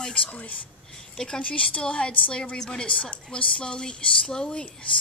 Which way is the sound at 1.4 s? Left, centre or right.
Left.